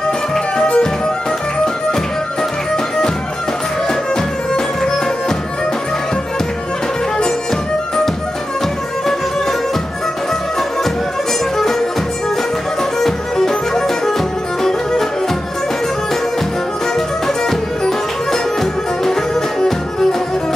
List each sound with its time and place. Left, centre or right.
0.6 s music: centre
13.0 s music: centre
17.5 s music: centre